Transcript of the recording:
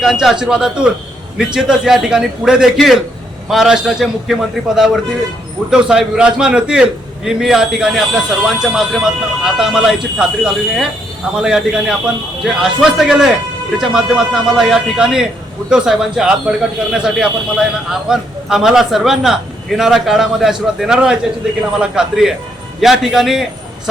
आशीर्वादातून निश्चितच या ठिकाणी पुढे देखील महाराष्ट्राचे मुख्यमंत्री पदावरती उद्धव साहेब विराजमान होतील, ही मी या ठिकाणी आपल्या सर्वांच्या माध्यमातून आता आम्हाला याची खात्री झालेली आहे. आम्हाला या ठिकाणी आपण जे आश्वस्त केले त्याच्या माध्यमातून आम्हाला या ठिकाणी उद्धव साहेबांचे हात बळकट करण्यासाठी आपण आम्हाला सर्वांना येणाऱ्या काळामध्ये आशीर्वाद देणार आहे, याची देखील आम्हाला खात्री आहे. या ठिकाणी.